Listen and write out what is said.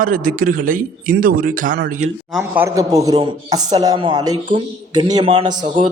6 திக்ருகளை இந்த ஒரு காணொளியில் நாம் பார்க்க போகிறோம். அஸ்ஸலாமு அலைக்கும் கண்ணியமான.